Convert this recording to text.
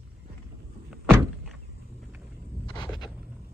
(no speech)